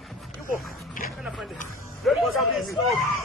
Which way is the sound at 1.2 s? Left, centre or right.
Centre.